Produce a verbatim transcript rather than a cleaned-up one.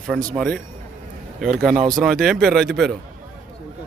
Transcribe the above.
Friends, మరి ఎవరికైనా అవసరం అయితే, ఏం పేరు రైతు పేరు?